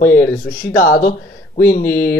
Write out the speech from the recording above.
Poi è resuscitato, quindi.